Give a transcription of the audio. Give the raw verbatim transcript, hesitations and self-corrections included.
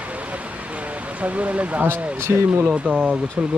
আসছি মূলত গোসল।